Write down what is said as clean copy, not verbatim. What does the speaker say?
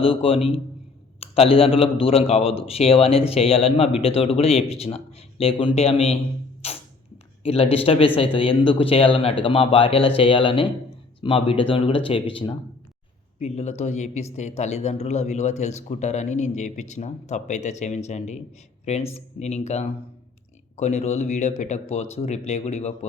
చదువుకొని తల్లిదండ్రులకు దూరం కావద్దు, సేవ అనేది చేయాలని మా బిడ్డతోటి కూడా చేయించిన. లేకుంటే ఆమె ఇట్లా డిస్టర్బెన్స్ అవుతుంది, ఎందుకు చేయాలన్నట్టుగా మా భార్యలా చేయాలని మా బిడ్డతో కూడా చేయించిన. పిల్లలతో చేపిస్తే తల్లిదండ్రుల విలువ తెలుసుకుంటారని నేను చేయించిన. తప్పైతే క్షమించండి ఫ్రెండ్స్. నేను ఇంకా కొన్ని రోజులు వీడియో పెట్టకపోవచ్చు, రిప్లై కూడా ఇవ్వకపోవచ్చు.